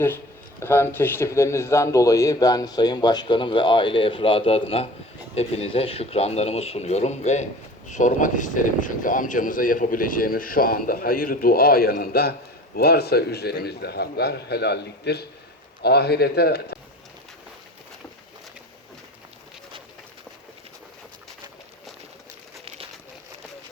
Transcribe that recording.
Efendim teşriflerinizden dolayı ben Sayın Başkanım ve aile efradı adına hepinize şükranlarımı sunuyorum ve sormak isterim çünkü amcamıza yapabileceğimiz şu anda hayır dua yanında varsa üzerimizde haklar helalliktir. Ahirete.